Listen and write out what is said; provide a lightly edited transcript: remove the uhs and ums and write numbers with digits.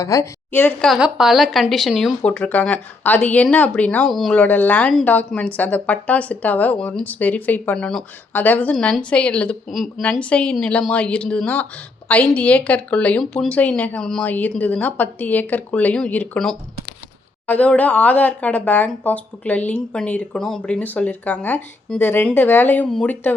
இதற்காக பல கண்டிஷனையும் போட்டிருக்காங்க. அது என்ன அப்படின்னா, உங்களோட லேண்ட் டாக்குமெண்ட்ஸ், அந்த பட்டா சிட்டாவை ஒன்ஸ் வெரிஃபை பண்ணணும். அதாவது நன்செய் அல்லது நன்செய் நிலமாக இருந்ததுன்னா 5 ஏக்கருக்குள்ளேயும், புன்செய் நிலமாக இருந்ததுன்னா 10 ஏக்கருக்குள்ளேயும் இருக்கணும். அதோட ஆதார் கார்டை பேங்க் பாஸ்புக்கில் லிங்க் பண்ணியிருக்கணும் அப்படின்னு சொல்லியிருக்காங்க. இந்த ரெண்டு வேலையும் முடித்த.